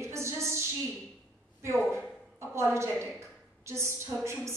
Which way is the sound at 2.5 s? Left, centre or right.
Right.